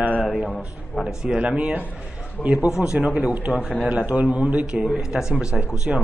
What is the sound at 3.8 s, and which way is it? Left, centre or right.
Speech, right.